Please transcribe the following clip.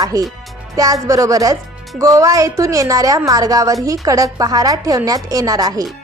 आहे. त्याचबरोबरच गोवा येथून येणाऱ्या मार्गावरही कडक पहारा ठेवण्यात येणार आहे.